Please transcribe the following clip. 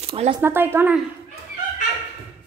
Alas na to, ikaw na.